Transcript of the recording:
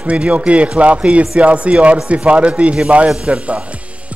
कश्मीरियों की अखलाकी, सियासी और सिफारती हिमायत करता है।